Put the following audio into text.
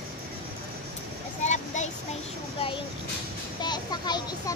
Masarap guys, may sugar yung saka yung isa.